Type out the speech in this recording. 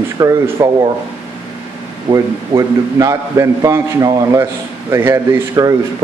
Screws for would have not been functional unless they had these screws to